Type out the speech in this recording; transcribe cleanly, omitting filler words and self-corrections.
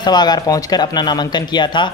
सभागार पहुंचकर अपना नामांकन किया था।